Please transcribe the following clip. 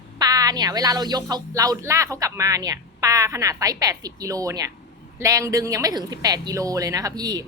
ปลาเนี่ยเวลาเรายกเขาเราลากเขากลับมาเนี่ยปลาขนาดไซส์80กิโลเนี่ย แรงดึงยังไม่ถึง 18กิโลเลยนะคะพี่